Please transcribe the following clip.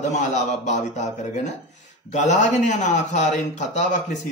පදමාලාවක් භාවිතා කරගෙන ගලාගෙන යන ආකාරයෙන් කතාවක් ලෙස.